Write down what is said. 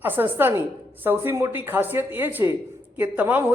આ સંસ્થાની સૌથી મોટી ખાસિયત એ છે કે તમામ.